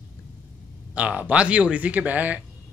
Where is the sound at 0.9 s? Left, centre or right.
Centre.